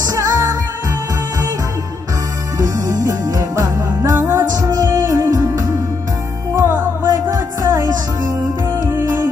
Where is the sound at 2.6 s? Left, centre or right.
Right.